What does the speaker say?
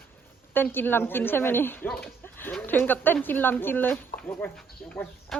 เต้นกินลำกินใช่ไหมนี่ ยก ถึงกับเต้นกินลำกินเลย ยกไปยกไป